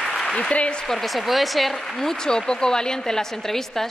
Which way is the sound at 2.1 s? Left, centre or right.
Left.